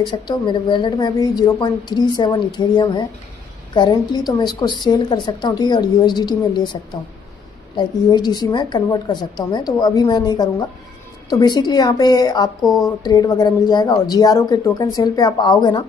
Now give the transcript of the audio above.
देख सकते हो मेरे वैलेट में अभी 0.37 इथेरियम है करेंटली, तो मैं इसको सेल कर सकता हूँ, ठीक है, और USDT में ले सकता हूँ, लाइक USDC में कन्वर्ट कर सकता हूँ मैं, तो अभी मैं नहीं करूँगा। तो बेसिकली यहाँ पे आपको ट्रेड वगैरह मिल जाएगा और GRO के टोकन सेल पे आप आओगे ना।